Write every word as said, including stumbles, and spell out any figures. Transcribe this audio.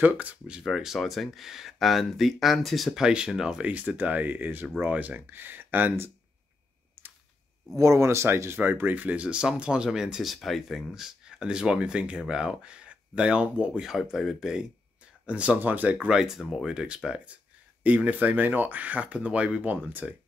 cooked, which is very exciting. And the anticipation of Easter Day is rising. And what I want to say just very briefly is that sometimes when we anticipate things, and this is what I've been thinking about, they aren't what we hope they would be. And sometimes they're greater than what we'd expect, even if they may not happen the way we want them to.